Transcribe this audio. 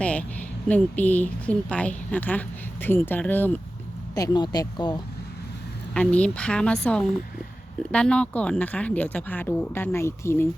แต่1 ปีขึ้นไปนะคะ ถึงจะเริ่มแตกหน่อแตกกอ อันนี้พามาส่อง ด้านนอกก่อนนะคะ เดี๋ยวจะพาดูด้านในอีกทีนึง